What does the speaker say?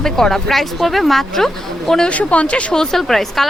করা। প্রাইস পড়বে মাত্র 1550, হোলসেল প্রাইস।